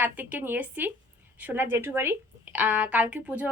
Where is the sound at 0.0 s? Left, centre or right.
Centre.